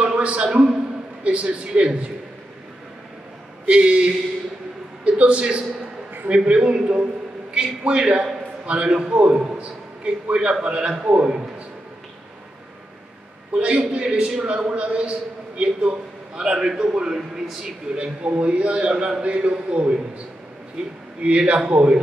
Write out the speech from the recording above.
No es salud, es el silencio. Entonces me pregunto, ¿qué escuela para los jóvenes? ¿Qué escuela para las jóvenes? Por ahí ustedes leyeron alguna vez, y esto ahora retomo lo del principio, la incomodidad de hablar de los jóvenes, ¿sí? Y de las jóvenes.